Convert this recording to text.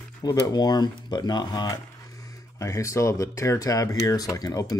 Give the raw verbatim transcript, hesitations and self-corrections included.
A little bit warm, but not hot. I still have the tear tab here so I can open